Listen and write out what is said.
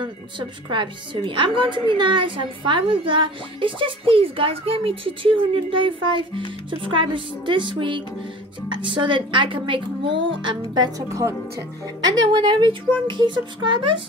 Subscribes to me. I'm going to be nice, I'm fine with that. It's just please guys, get me to 235 subscribers this week so that I can make more and better content. And then when I reach 1K subscribers,